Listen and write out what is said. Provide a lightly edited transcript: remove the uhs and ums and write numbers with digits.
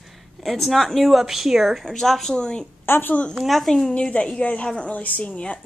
It's not new up here. There's absolutely, absolutely nothing new that you guys haven't really seen yet.